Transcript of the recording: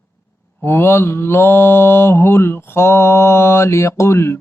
হুয়াল্লাহুল Khaliqul.